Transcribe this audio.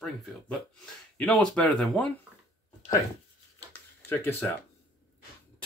Springfield. But you know what's better than one? Hey, check this out.